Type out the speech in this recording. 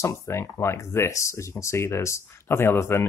Something like this. As you can see, there's nothing other than